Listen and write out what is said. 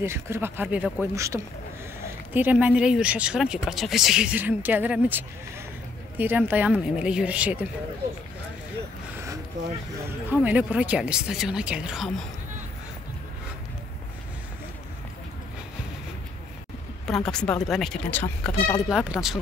Qırıb aparıb evə qoymuşdum. Deyirəm, mən elə yürüşə çıxıram ki, qaça-qaça gedirəm, gəlirəm heç. Deyirəm, dayanmayım, elə yürüyüş edim. Hamı elə bura gəlir, stadiona gəlir hamı. Buranın qapısını bağlayıblar, məktəbdən çıxan qapını bağlayıblar, buradan çıxan.